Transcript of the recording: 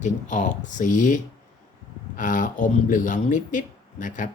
จึงออกสี อมเหลืองนิดๆนะครับ